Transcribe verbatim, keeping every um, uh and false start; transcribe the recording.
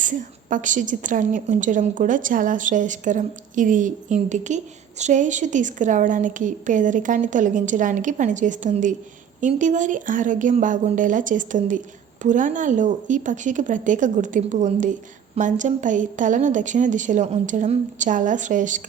పక్షి చిత్రాన్ని ఉంచడం కూడా చాలా శ్రేయస్కరం. ఇది ఇంటికి శ్రేయస్సు తీసుకురావడానికి, పేదరికాన్ని తొలగించడానికి పనిచేస్తుంది. ఇంటివారి ఆరోగ్యం బాగుండేలా చేస్తుంది. పురాణాల్లో ఈ పక్షికి ప్రత్యేక గుర్తింపు ఉంది. మంచంపై తలను దక్షిణ దిశలో ఉంచడం చాలా శ్రేయస్కరం.